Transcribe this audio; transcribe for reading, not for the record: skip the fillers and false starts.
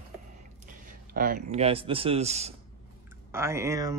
All right, guys, I am